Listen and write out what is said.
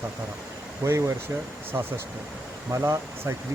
सातारा, वय वर्ष 66. मला सायकलिंग.